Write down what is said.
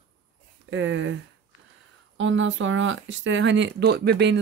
Ondan sonra işte hani bebeğiniz